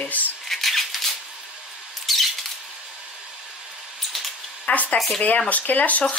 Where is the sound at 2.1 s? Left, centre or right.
Centre.